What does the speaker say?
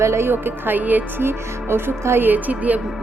বেলায় ওকে খাইয়েছি, ওষুধ খাইয়েছি, দিয়ে।